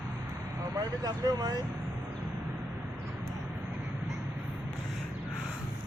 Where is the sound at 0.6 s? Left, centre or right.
Right.